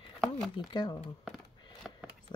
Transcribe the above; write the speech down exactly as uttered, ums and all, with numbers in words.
Oh, you go. So